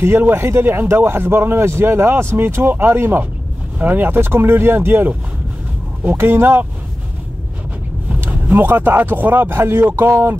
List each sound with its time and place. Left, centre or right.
0.0 s a man's voice: right
6.1 s a man's voice: right
8.2 s a man's voice: right